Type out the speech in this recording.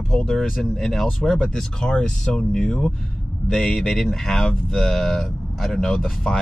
Holders and elsewhere, but this car is so new, they didn't have the, I don't know, the